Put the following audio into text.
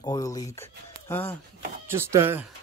Oil leak. Just